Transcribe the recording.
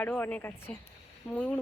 আরও অনেক আছে। ময়ূর।